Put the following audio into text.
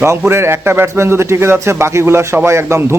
রংপুরের একটা ব্যাটসম্যান যদি টিকে যাচ্ছে, বাকিগুলো সবাই একদম।